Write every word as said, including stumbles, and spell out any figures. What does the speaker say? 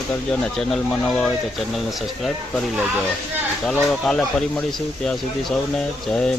કરજો અને ચેનલમાં નવા હોય તો ચેનલને સબસ્ક્રાઈબ કરી લેજો. ચાલો, હવે કાલે ફરી મળીશું, ત્યાં સુધી સૌને જય.